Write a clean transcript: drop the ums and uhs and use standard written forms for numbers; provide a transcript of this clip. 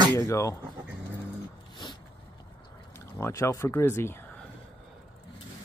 There you go. Watch out for Grizzy.